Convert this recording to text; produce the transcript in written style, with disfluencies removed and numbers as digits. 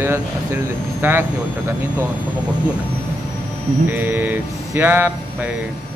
Hacer el despistaje o el tratamiento en forma oportuna. Se ha